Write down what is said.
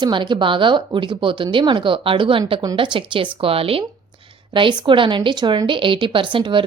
మనకి బాగా ఉడికిపోతుంది. మనకు అడుగు అంటకుండా చెక్ చేసుకోవాలి. రైస్ కూడానండి చూడండి 80% వరకు.